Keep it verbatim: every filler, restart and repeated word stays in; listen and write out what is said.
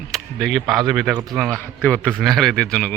দেখি পা যে ব্যথা করতেছে, আমার হাঁটতে পারতেছি না আর এদের জন্য।